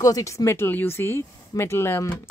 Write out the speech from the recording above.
Because it's metal, you see, metal.